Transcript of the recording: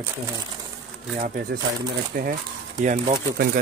रखते हैं, यहाँ पे ऐसे साइड में रखते हैं। ये अनबॉक्स ओपन कर।